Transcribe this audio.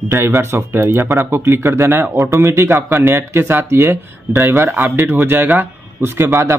Driver software, यहाँ पर आपको क्लिक कर देना है। ऑटोमेटिक आपका नेट के साथ ये ड्राइवर अपडेट हो जाएगा। उसके बाद।